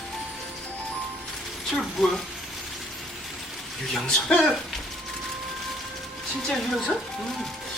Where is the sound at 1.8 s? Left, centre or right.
Centre.